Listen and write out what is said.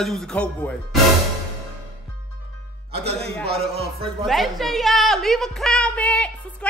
You was a coke boy. I thought you was about to French Make sure y'all leave a comment, subscribe.